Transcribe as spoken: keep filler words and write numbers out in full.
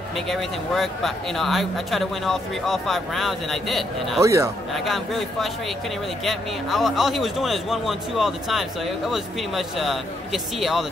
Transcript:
Make everything work. But you know, I, I tried to win all three, all five rounds, and I did. And uh, Oh, yeah. And I got him really frustrated. He couldn't really get me. All, all he was doing is one one two all the time. So it, it was pretty much uh, you could see it all the